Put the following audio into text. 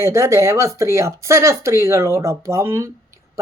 ദേവസ്ത്രീ Apsara സ്ത്രീകളോടൊപ്പം.